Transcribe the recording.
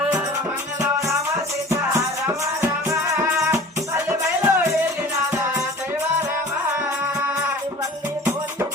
మంగళ రామ సీత రామ రామ తల్లి బయలు వెళ్ళినాదా దైవ రామ. పల్లి.